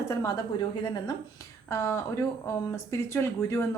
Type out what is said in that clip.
വെച്ചാൽ മതപുരോഹിതൻ എന്നും ഒരു സ്പിരിച്വൽ ഗുരു എന്നും.